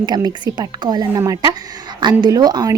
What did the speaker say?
ఇంకా మిక్సీ పట్టుకోవాలన్నమాట. అందులో.